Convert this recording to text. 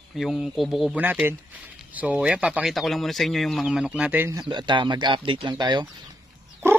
Yung kubo-kubo natin. So ayan, papakita ko lang muna sa inyo yung mga manok natin at mag-update lang tayo.